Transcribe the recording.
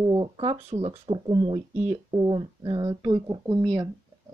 О капсулах с куркумой и о той куркуме,